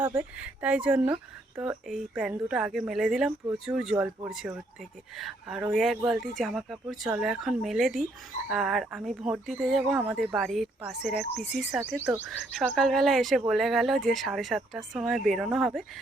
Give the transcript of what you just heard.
হবে, তাই জন্য তো এই প্যান্ট দুটো আগে মেলে দিলাম, প্রচুর জল পড়ছে ওর থেকে। আর ওই এক বালতি জামা কাপড় চলো এখন মেলে দিই। আর আমি ভোট দিতে যাব আমাদের বাড়ির পাশের এক পিসির সাথে। তো সকালবেলা এসে বলে গেল যে 7:30টার সময় বেরোনো হবে।